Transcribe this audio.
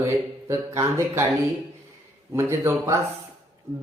आहे. तर कांदे काढणी म्हणजे जवळपास.